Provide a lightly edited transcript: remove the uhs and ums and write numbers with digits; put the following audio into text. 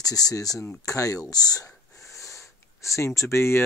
Lettuces and kales seem to be